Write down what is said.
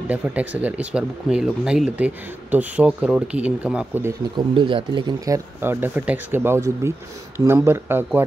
Deferred tax अगर इस बार book में ये लोग नहीं लेते तो 100 करोड़ की इनकम आपको देखने को मिल जाती। लेकिन खैर डेफर्ड टैक्स के बावजूद भी नंबर